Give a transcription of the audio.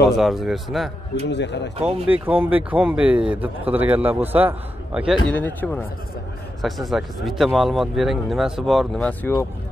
Bozoringizni bersin, ha. O'zimizga qarash. Kombi, kombi, kombi deb qidirganlar bo'lsa, aka, yili nechi buni? 88. Bitta ma'lumot bering, nimasi bor, nimasi yo'q.